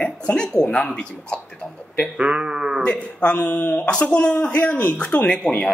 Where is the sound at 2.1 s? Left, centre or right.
Right.